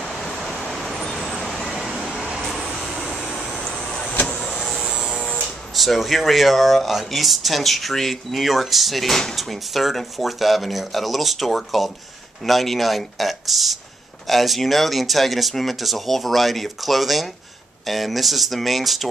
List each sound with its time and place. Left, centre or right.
0.0 s vehicle: centre
4.0 s vehicle: left
4.3 s power windows: centre
5.8 s speech: centre